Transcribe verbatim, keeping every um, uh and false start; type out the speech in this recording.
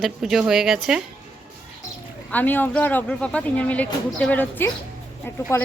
আমাদের পুজো হয়ে গেছে। আমি, অভ্র আর অভ্রর পাপা তিনজন মিলে একটু ঘুরতে বেরোচ্ছি, একটু কলেজ।